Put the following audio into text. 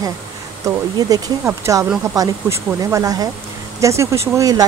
हैं। तो ये देखिए अब चावलों का पानी खुश्क होने वाला है। जैसे खुश्क होगा ये।